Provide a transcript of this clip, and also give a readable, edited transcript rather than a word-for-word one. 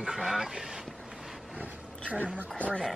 Crack. Try, I'm recording.